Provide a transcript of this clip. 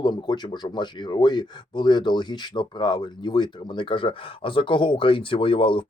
Ми хочемо, щоб наші герої були ідеологічно правильні, витримані. Каже, а за кого українці воювали в